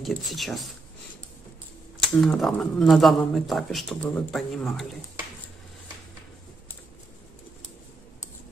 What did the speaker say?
Сейчас на данном этапе, чтобы вы понимали.